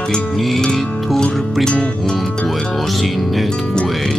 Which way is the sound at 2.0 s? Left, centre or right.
Centre.